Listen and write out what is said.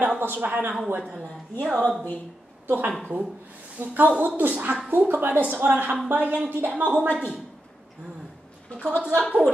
Allah Subhanahu wa taala, "Ya Rabbi, Tuhanku, Engkau utus aku kepada seorang hamba yang tidak mahu mati. Engkau utus aku.